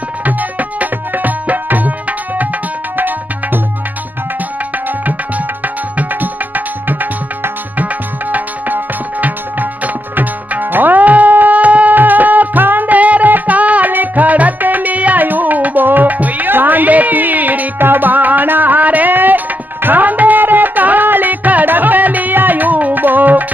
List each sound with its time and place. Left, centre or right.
0.2 s music: right
5.9 s music: right
10.1 s tabla: right